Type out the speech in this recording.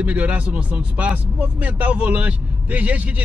Melhorar sua noção de espaço, movimentar o volante. Tem gente que